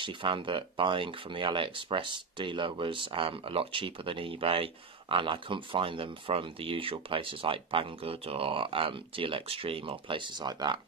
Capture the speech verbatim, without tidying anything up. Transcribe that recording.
Actually found that buying from the AliExpress dealer was um, a lot cheaper than eBay, and I couldn't find them from the usual places like Banggood or um, DealExtreme or places like that.